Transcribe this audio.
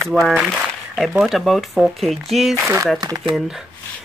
One I bought about 4 kgs so that they can